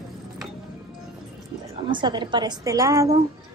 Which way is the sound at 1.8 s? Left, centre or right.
Centre.